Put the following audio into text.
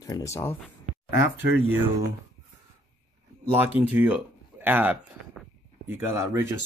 Turn this off. After you log into your app, you gotta register.